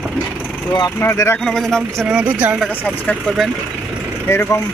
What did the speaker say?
তো আপনারা যারা এখনও পর্যন্ত আমাদের চ্যানেল নতুন, চ্যানেলটাকে সাবস্ক্রাইব করবেন এরকম।